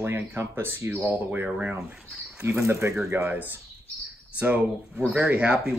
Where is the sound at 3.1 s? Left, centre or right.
Right.